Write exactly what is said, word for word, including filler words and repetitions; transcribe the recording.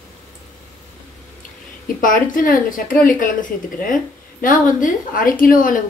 இப்போ அடுத்து நான் இந்த சக்கரவள்ளி கிழங்கு சேர்த்துக்கிறேன். நான் வந்து அரை கிலோ அளவு.